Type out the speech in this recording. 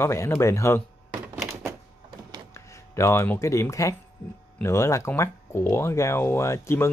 Có vẻ nó bền hơn. Rồi một cái điểm khác nữa là con mắt của gao chim ưng.